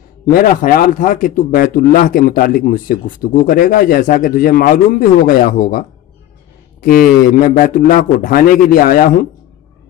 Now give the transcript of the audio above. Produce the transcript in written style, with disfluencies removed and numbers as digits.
मेरा ख़याल था कि तू बैतुल्लाह के मुतालिक मुझसे गुफ्तगू करेगा, जैसा कि तुझे मालूम भी हो गया होगा कि मैं बैतुल्लाह को ढाने के लिए आया हूँ।